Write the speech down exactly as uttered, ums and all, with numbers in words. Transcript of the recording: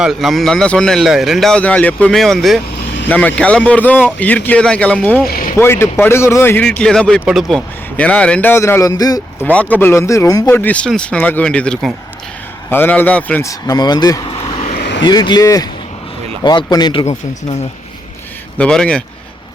நம் நான் தான் சொன்னேன்ல, ரெண்டாவது நாள் எப்பவுமே வந்து நம்ம கிளம்புறதும் இருட்டிலே தான் கிளம்புவோம், போயிட்டு படுக்கிறதும் இருட்டிலே தான் போய் படுப்போம். ஏன்னா ரெண்டாவது நாள் வந்து வாக்கபிள் வந்து ரொம்ப டிஸ்டன்ஸ் நடக்க வேண்டியது இருக்கும். அதனால தான் ஃப்ரெண்ட்ஸ் நம்ம வந்து இருட்டிலே வாக் பண்ணிகிட்ருக்கோம் ஃப்ரெண்ட்ஸ் நாங்கள். இந்த பாருங்க.